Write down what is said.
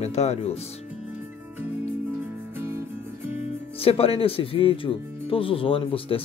Comentários. Separei nesse vídeo todos os ônibus dessa